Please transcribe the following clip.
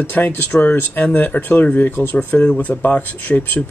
The tank destroyers and the artillery vehicles were fitted with a box-shaped